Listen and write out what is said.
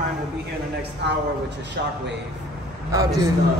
Will be here in the next hour, which is Shockwave. Oh, dude.